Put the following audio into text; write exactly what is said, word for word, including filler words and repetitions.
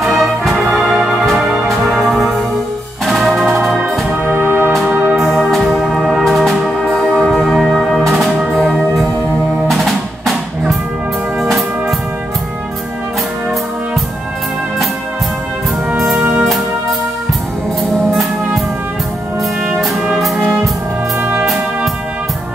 (no speech)